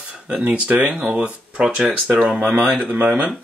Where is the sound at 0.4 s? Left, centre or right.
Right; by 2.2 s centre.